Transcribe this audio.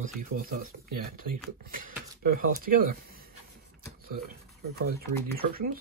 C4 starts, yeah, take both halves together. So it requires to read the instructions.